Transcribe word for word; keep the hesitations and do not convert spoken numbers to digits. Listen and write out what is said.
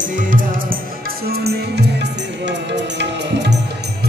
तेरा सोने जैसे बाल।